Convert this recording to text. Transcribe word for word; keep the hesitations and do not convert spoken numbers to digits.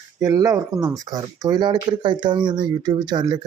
എല്ലാവർക്കും നമസ്കാരം. തൊഴിലാളിക്കൊരു കൈത്താങ്ങി എന്ന യൂട്യൂബ് ചാനലിലേക്ക്.